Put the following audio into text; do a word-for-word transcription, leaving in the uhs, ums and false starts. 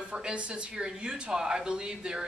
For instance, here in Utah, I believe there